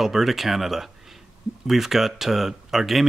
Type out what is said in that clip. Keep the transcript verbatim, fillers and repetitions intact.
Alberta, Canada. We've got uh, our gaming